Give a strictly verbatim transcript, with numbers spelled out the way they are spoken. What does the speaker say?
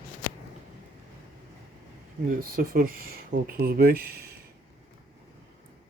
Şimdi sıfır otuz beş.